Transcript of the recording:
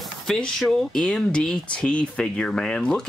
Official MDT figure, man. Look